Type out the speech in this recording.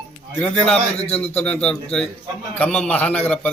దినదినాభివృద్ధి చెందుతున్నటువంటి ఖమ్మం మహానగర.